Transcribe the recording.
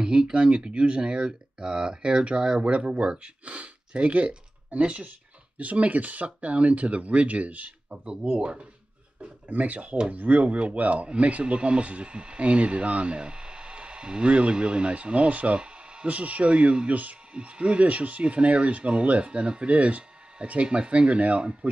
Heat gun, you could use an hair dryer, whatever works. Take it, and this will make it suck down into the ridges of the lure. It makes it hold real, real well. It makes it look almost as if you painted it on there. Really, really nice. And also, this will show you, through this, you'll see if an area is going to lift. And if it is, I take my fingernail and push.